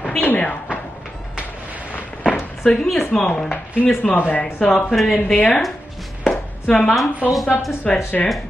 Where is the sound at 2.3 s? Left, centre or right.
Left.